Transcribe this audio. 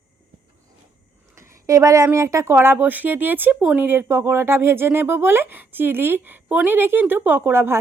এবারে আমি একটা কড়া বসিয়ে দিয়েছি, পনিরের পকোড়াটা ভেজে নেব বলে। চিলি পনিরে কিন্তু পকোড়া।